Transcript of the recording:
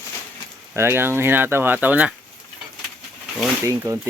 Talagang hinataw-hataw na. Konting konti.